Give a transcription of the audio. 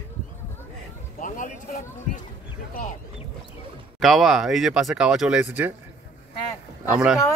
কাওয়া, এই যে পাশে কাওয়া চলে এসেছে। আমরা।